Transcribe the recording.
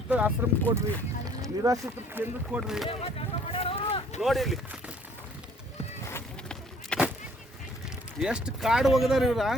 ಆಶ್ರಮ ಕೊಡ್ರಿ, ನಿರಾಶ್ರಿತರ ಕೇಂದ್ರಕ್ಕೆ ಕೊಡ್ರಿ. ನೋಡಿ ಇಲ್ಲಿ ಎಷ್ಟು ಕಾಡು ಹೋಗದಾರ ಇವ್ರ.